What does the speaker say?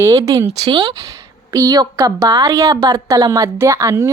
వేధించి ఈ యొక్క భార్యాభర్తల మధ్య.